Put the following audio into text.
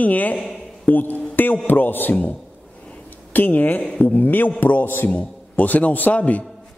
Quem é o teu próximo? Quem é o meu próximo? Você não sabe?